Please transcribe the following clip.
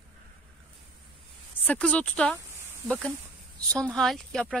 Sakız otu da bakın son hal yaprak.